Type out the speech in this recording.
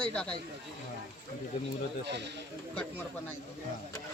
टाकायचं. हां, तिथे मुरत असेल. कटमर पण आहे. हां.